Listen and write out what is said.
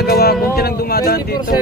Gawa, kunti lang dumadaan dito.